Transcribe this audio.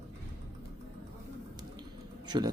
Şöyle.